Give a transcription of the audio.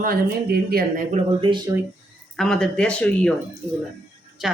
হয় যেমন ইন্ডিয়ান না, এগুলো বল দেশই, আমাদের দেশেই হয় এগুলো। চা।